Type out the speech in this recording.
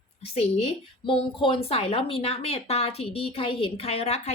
สีมงคลใส่แล้วมีนะเมตตาที่ดีใครเห็นใครรักใคร